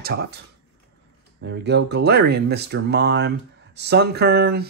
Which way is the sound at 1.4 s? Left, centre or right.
Right.